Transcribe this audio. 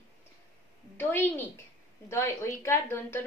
দৈনিক, দয় ঐকার দন্ত।